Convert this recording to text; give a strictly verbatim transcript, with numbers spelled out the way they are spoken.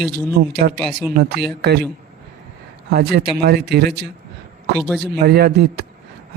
જૂનું ઉધાર પાછું નથી કર્યું. આજે તમારી ધીરજ ખૂબ જ મર્યાદિત.